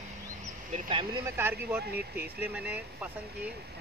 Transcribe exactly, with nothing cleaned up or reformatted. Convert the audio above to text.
मेरी फैमिली में कार की बहुत नीड थी, इसलिए मैंने पसंद की।